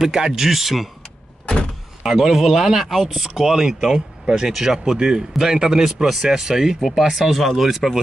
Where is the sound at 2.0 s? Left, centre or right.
Centre.